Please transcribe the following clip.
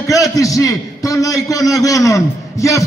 Κράτηση των λαϊκών αγώνων. Γι'